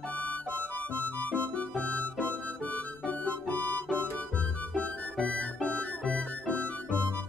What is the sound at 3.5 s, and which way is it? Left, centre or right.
Harmonica, left.